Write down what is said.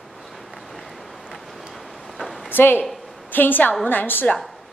所以天下无难事啊。